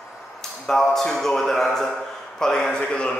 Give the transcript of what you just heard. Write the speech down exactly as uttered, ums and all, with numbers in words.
About to go with Aranza. Probably gonna take a little.